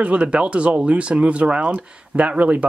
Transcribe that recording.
Where the belt is all loose and moves around, that really